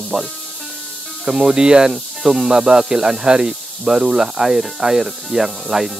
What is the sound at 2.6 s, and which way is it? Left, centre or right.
Speech, right.